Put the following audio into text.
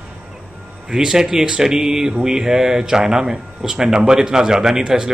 Recently एक study हुई है चाइना में, उसमें नंबर इतना ज़्यादा नहीं था, इसलिए।